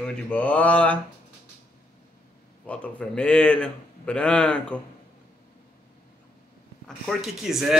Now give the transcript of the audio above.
Show de bola. Bota o vermelho, branco. A cor que quiser.